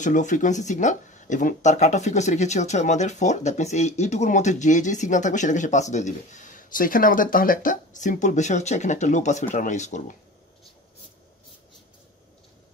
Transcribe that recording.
Low frequency signal এবং তার cut off frequency রেখেছি হচ্ছে আমাদের 4। That means এইটুকুর মধ্যে যে যে সিগন্যাল থাকবে সেটাকে সে পাস দিয়ে দিবে। সো এখানে আমাদের তাহলে একটা সিম্পল বিষয় হচ্ছে এখানে একটা low pass filter আমরা ইউজ করবো।